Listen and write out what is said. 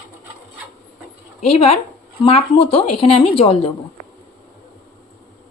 এইবার মাপ মতো এখানে আমি জল দেবো।